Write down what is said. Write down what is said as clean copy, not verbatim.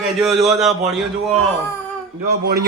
જો જો, ત્યાં ભણ્યો, જુઓ જો ભણ્યો.